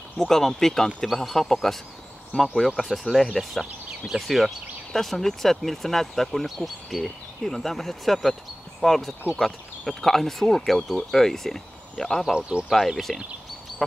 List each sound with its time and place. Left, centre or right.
0.2 s speech: centre
2.3 s speech: centre
2.8 s speech: centre
12.3 s speech: centre
12.6 s speech: centre